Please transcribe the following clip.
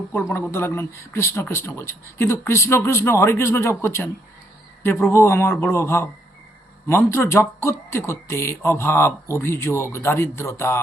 কল্পনা করতে লাগলেন, কৃষ্ণ কৃষ্ণ বলছেন, কিন্তু কৃষ্ণ কৃষ্ণ হরে কৃষ্ণ জপ করছেন যে প্রভু আমার বড় অভাব। মন্ত্র জপ করতে করতে অভাব, অভিযোগ, দারিদ্রতা,